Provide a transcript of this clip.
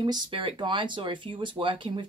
With spirit guides, or if you was working with